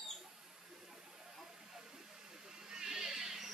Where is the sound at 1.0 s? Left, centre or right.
Centre.